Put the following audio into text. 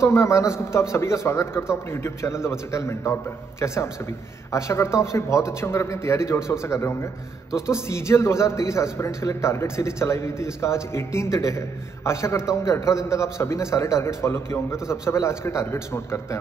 तो मैं मानस गुप्ता आप सभी का स्वागत करता हूं अपने YouTube channel the versatile mentor पर। कैसे हैं आप सभी? आशा करता हूं आप सभी बहुत अच्छे होंगे और अपनी तैयारी जोर शोर से कर रहे होंगे। दोस्तों CGL 2023 aspirants के लिए टारगेट सीरीज चलाई गई थी जिसका आज 18th day है। आशा करता हूं कि 18 दिन तक आप सभी ने सारे टारगेट्स फॉलो किए होंगे। तो सबसे पहले आज के टारगेट्स नोट करते हैं।